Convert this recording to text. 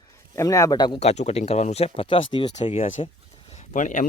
એમને આ બટાકું કાચું કટિંગ કરવાનું છે. 50 દિવસ થઈ ગયા છે, પણ એમ.